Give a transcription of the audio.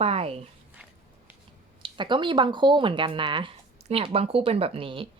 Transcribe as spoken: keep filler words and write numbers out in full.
ไป แต่ก็มีบางคู่เหมือนกันนะ เนี่ยบางคู่เป็นแบบนี้